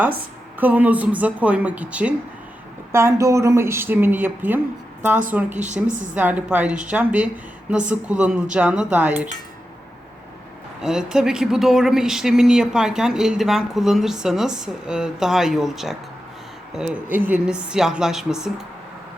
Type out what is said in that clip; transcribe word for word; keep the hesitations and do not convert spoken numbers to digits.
Kavanozumuza koymak için. Ben doğrama işlemini yapayım. Daha sonraki işlemi sizlerle paylaşacağım ve nasıl kullanılacağına dair. Ee, tabii ki bu doğrama işlemini yaparken eldiven kullanırsanız e, daha iyi olacak. E, elleriniz siyahlaşmasın.